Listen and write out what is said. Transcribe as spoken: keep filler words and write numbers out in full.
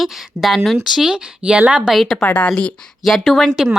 దాని నుంచి ఎలా బయటపడాలి, ఎటువంటి.